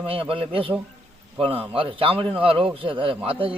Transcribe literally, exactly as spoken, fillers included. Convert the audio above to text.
અહીંયા ભલે બેસો, પણ મારે ચામડીનો આ રોગ છે, ત્યારે માતાજી.